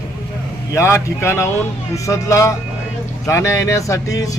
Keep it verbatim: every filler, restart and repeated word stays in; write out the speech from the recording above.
या ठिकाणाहून पुसदला जाण्या येण्यासाठी.